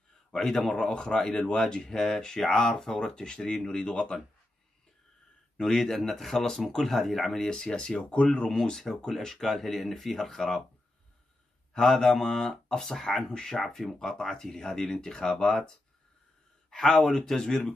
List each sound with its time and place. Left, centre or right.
0.3 s speech: centre
5.6 s speech: centre
7.4 s speech: centre
8.6 s speech: centre
11.7 s speech: centre
13.6 s speech: centre
16.9 s speech: centre